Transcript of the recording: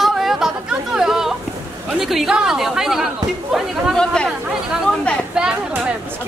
아, 왜요? 나도 껴줘요. 언니, 그 이거 하면 돼요. 하인이가 한 거. 하인이가 한 거. 뭔데? 하인이가 한 거. 뭔데? 뱀.